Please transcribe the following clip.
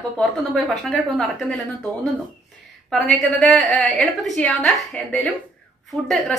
അപ്പോൾ പുറത്തൊന്നും പോയി ഭക്ഷണം കഴിപ്പൊന്നും നടക്കുന്നില്ലെന്ന് തോന്നുന്നു. പറഞ്ഞേക്കുന്നത് എളുപ്പത്തിൽ ചെയ്യാവുന്ന എന്തെങ്കിലും ഫുഡ്.